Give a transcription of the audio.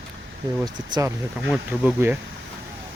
व्यवस्थित चालू आहे का मोटर बघूया.